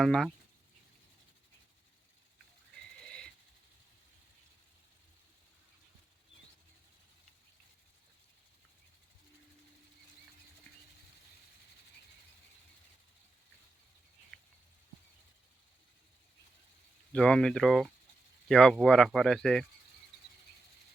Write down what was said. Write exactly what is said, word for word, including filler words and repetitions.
જો મિત્રો, કેવા ફુવારા ફરે છે.